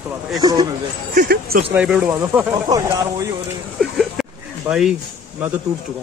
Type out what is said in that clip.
1 करोड़ मिल जाए। सब्सक्राइबर बढ़वा दो। यार वही हो रहे। भाई मैं तो टूट चुका हूँ।